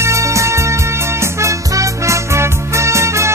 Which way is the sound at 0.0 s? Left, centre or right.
Right.